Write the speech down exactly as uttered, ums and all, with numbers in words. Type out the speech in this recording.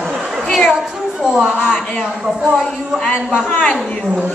Heretofore I am before you and behind you.